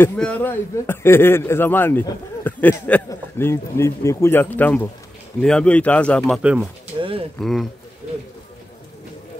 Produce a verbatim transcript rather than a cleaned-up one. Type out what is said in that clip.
Umearrive eh? Zamani ni, ni, ni kuja kitambo, niambiwa itaanza mapema. Eh. Mm.